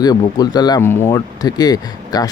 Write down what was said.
বকুলতলা মোড় থেকে।